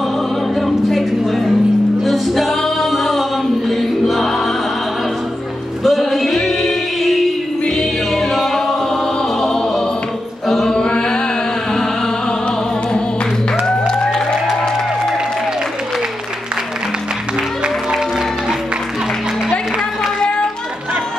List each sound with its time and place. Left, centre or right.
0.6 s a sound: centre
2.0 s music: centre
5.9 s male singing: centre
7.6 s choir: centre
9.4 s music: centre
10.7 s chant: left
13.7 s music: centre